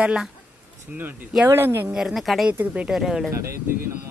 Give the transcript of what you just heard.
வரலாம். சின்ன வண்டி. எவ்வளோங்க இங்கேருந்து கடையத்துக்கு போயிட்டு வர எவ்வளோ? கடையத்துக்கு நம்ம.